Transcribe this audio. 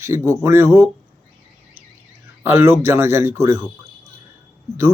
সে গোপনে হোক আর লোক জানাজানি করে হোক।